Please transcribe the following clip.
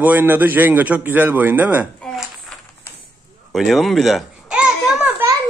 Bu oyunun adı Jenga. Çok güzel bir oyun değil mi? Evet. Oynayalım mı bir daha? Evet ama ben